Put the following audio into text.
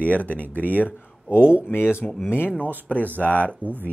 Denegrir ou mesmo menosprezar o